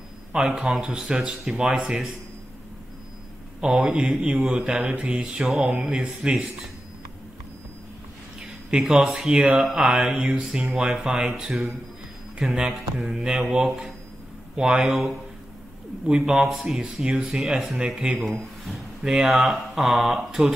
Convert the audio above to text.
Icon to search devices, or you will directly show on this list. Because here I using Wi-Fi to connect the network, while Webox is using Ethernet cable. There are